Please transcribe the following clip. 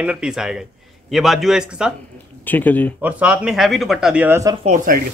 Piece आएगा। ये बाजू है इसके साथ, ठीक है जी। और साथ में हैवी दुपट्टा दिया हुआ है sir, four side के।